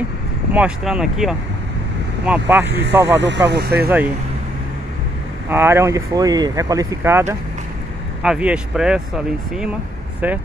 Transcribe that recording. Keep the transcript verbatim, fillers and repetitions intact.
Mostrando aqui, ó, uma parte de Salvador para vocês aí. A área onde foi requalificada a Via Expressa ali em cima, certo?